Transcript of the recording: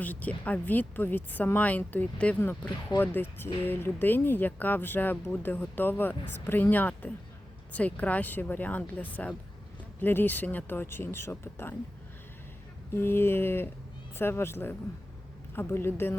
Житті, а відповідь сама інтуїтивно приходить людині, яка вже буде готова сприйняти цей кращий варіант для себе, для рішення того чи іншого питання. І це важливо, аби людина.